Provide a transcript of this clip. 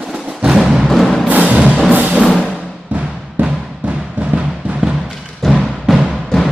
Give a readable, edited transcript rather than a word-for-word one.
(no speech)